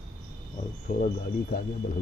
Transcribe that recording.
और थोड़ा गाड़ी का आगे बढ़।